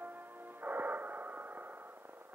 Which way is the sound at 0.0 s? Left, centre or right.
Right.